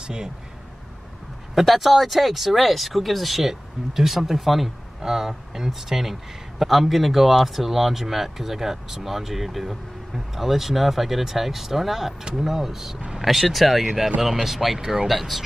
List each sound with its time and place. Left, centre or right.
0.0 s speech: centre
1.5 s speech: centre
14.8 s speech: centre
15.0 s speech: centre